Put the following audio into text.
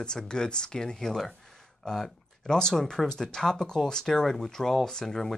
It's a good skin healer. It also improves the topical steroid withdrawal syndrome, which